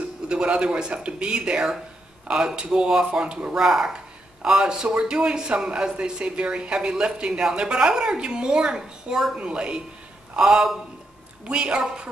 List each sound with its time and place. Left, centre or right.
0.3 s speech: right
3.5 s speech: centre
9.4 s speech: right